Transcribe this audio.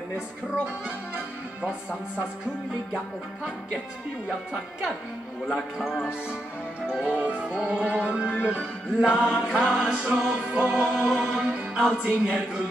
Hennes kropp var Sansas kungliga och packet, jo jag tackar, och La Cage aux Folles, La Cage aux Folles, allting är guld.